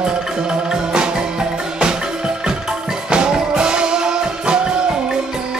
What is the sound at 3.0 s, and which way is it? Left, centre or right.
Music, centre.